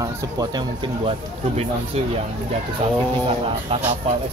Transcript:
Supportnya mungkin buat Ruben Onsu yang jatuh sakit nih karena Karnaval.